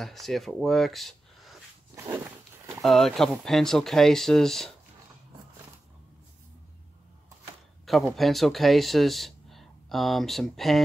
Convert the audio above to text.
See if it works. A couple pencil cases. Some pens.